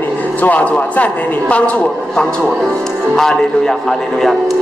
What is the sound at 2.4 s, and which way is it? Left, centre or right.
A man's voice, centre.